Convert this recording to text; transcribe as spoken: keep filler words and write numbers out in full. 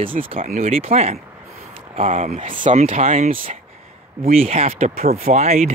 Business continuity plan. Um, sometimes we have to provide.